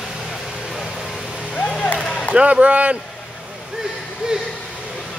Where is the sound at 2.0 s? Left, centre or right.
Centre.